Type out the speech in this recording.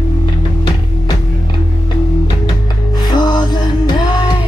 For the night.